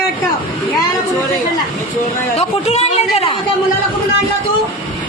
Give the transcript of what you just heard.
वाटतं. घ्यायला पोलीस स्टेशनला. तो कुठून आणले त्याला? त्या मुलाला कुठून आणला तू?